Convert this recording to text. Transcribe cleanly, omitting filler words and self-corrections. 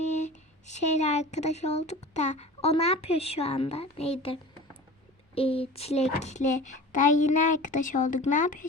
Şeyle arkadaş olduk da o ne yapıyor şu anda? Neydi? Çilekli. Daha yeni arkadaş olduk. Ne yapıyor?